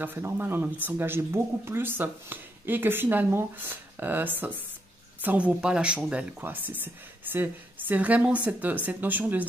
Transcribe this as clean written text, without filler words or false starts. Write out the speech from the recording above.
À fait normal, on a envie de s'engager beaucoup plus et que finalement, ça en vaut pas la chandelle, quoi. C'est vraiment cette notion de se